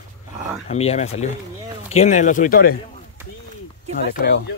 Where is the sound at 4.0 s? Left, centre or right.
Left.